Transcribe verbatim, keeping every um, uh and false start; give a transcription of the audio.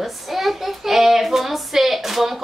É, vamos ser, vamos.